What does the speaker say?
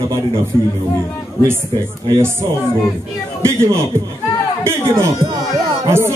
Nobody no feel no way. Respect. And you sound good. Big him up. Big him up.